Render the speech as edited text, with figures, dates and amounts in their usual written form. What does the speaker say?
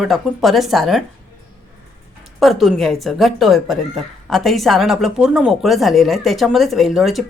टाकून परत सारण परतून घ्यायचं घट्ट होईपर्यंत. आता ही सारण आपलं पूर्ण मोकळं झालेलं आहे. त्याच्यामध्येच वेलदोड्याची.